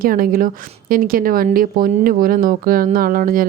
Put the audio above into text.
എനിക്കാണെങ്കിലോ എനിക്ക് എന്റെ വണ്ടിയെ പൊന്നു പോലെ നോക്കുക എന്ന ആളാണ് ഞാൻ.